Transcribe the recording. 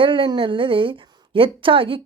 ನೇರಳೆಹಣ್ಣಿನಲ್ಲಿ ಹೆಚ್ಚಾಗಿ.